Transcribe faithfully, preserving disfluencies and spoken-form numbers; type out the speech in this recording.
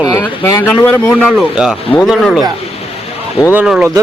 തേങ്ങ പോലെ മൂന്നെണ്ണുള്ളൂ. ആ, മൂന്നെണ്ണുള്ളൂ, മൂന്നെണ്ണുള്ളൂ. ഇത്.